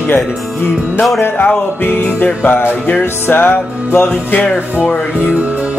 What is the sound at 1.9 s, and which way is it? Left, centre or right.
Music, left.